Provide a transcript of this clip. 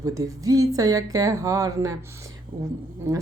Подивіться, яке гарне.